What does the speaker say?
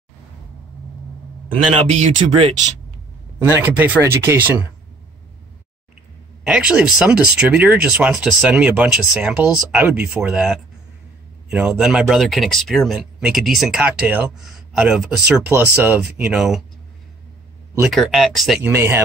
And then I'll be YouTube rich. And then I can pay for education. Actually, if some distributor just wants to send me a bunch of samples, I would be for that. You know, then my brother can experiment, make a decent cocktail out of a surplus of, you know, liquor X that you may have.